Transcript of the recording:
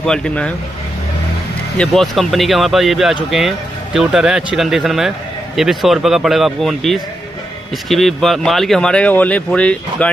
Quality में है। ये बॉस कंपनी के हमारे पास ये भी आ चुके हैं, ट्यूटर है, अच्छी कंडीशन में है। ये भी 100 रुपये का पड़ेगा आपको वन पीस। इसकी भी माल की हमारे ओनली पूरी।